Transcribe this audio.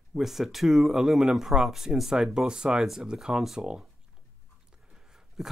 with the two aluminum props inside both sides of the console. The